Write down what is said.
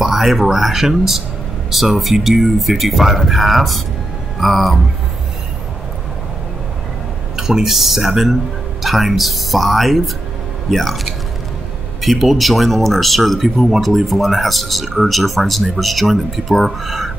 5 rations. So if you do 55 and a half, 27 times 5, yeah. People join the Londoners. Sir, the people who want to leave Valenna has to urge their friends and neighbors to join them. People are